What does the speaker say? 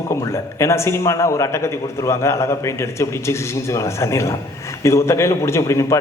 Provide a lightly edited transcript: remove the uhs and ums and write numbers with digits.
தூக்க முடியல. ஏன்னா சினிமானா ஒரு அட்டகத்தி கொடுத்துருவாங்க, அழகாக பெயிண்ட் அடித்து இப்படி சிக்ஸ் சிக்ஸ் பண்ணிடலாம். இது ஒத்த கையில் பிடிச்சி இப்படி.